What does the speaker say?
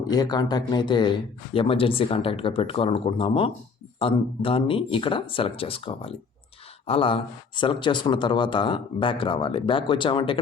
ఏ కాంటాక్ట్ని అయితే ఎమర్జెన్సీ కాంటాక్ట్గా పెట్టుకోవాలనుకుంటున్నామో దాన్ని ఇక్కడ సెలెక్ట్ చేసుకోవాలి. అలా సెలెక్ట్ చేసుకున్న తర్వాత బ్యాక్ రావాలి. బ్యాక్ వచ్చామంటే ఇక్కడ.